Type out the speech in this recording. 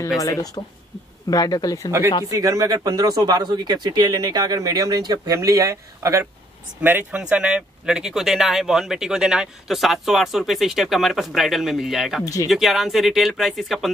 वाला दोस्तों bridal collection. अगर किसी घर में अगर 1500-1200 की कैपेसिटी है लेने का, अगर मीडियम रेंज का फैमिली है, अगर मैरिज फंक्शन है, लड़की को देना है, बहन बेटी को देना है, तो 700-800 रुपए से इस टाइप का हमारे पास ब्राइडल में मिल जाएगा, जो कि आराम से रिटेल प्राइस इसका।